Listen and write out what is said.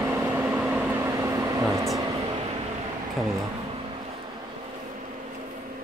Right. Come here.